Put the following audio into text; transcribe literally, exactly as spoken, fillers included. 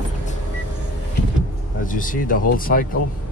As you see, the whole cycle.